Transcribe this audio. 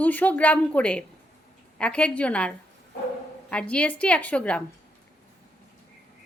200 গ্রাম করে এক একজনার, আর জিএসটি 100 গ্রাম।